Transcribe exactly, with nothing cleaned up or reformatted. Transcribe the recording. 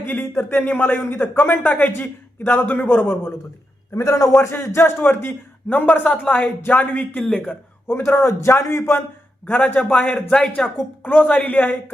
केली तर त्यांनी मला येऊन इथं कमेंट टाकायची की दादा, तुम्ही बरोबर बोलत होते. तर मित्रांनो, वर्षाच्या जस्ट वरती नंबर सातला आहे जान्हवी किल्लेकर. हो मित्रांनो, जान्हवी पण घराच्या बाहेर जायच्या खूप क्लोज आलेली आहे.